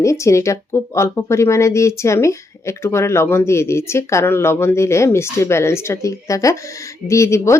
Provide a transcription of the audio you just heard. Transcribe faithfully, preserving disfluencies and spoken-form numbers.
চিনিটা খুব অল্প পরিমাণে দিয়েছি আমি, একটু করে লবণ দিয়ে দিয়েছি, কারণ লবণ দিলে মিষ্টির ব্যালেন্সটা ঠিক থাকে। দিয়ে দিব।